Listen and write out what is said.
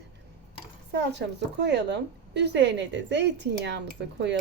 Salçamızı koyalım. Üzerine de zeytinyağımızı koyalım.